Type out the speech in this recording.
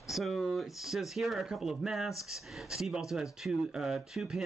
So it says here are a couple of masks. Steve also has two pins.